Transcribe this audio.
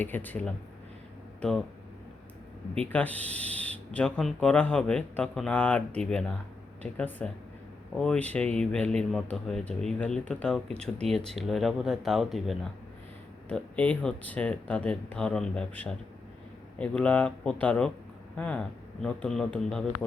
দেখেছিলাম। তো বিকাশ যখন করা হবে তখন আর দিবে না, ঠিক আছে? ওই সেই ইভ্যালির মতো হয়ে যাবে। ইভ্যালি তো তাও কিছু দিয়েছিল, এরা বোধহয় তাও দিবে না। তো এই হচ্ছে তাদের ধরন ব্যবসার। এগুলা প্রতারক, হ্যাঁ, নতুন নতুনভাবে।